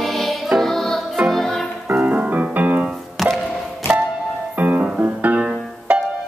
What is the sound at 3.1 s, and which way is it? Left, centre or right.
Music, centre.